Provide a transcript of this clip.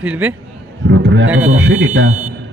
ফিরবে। রুদ্র একাদশের এটা।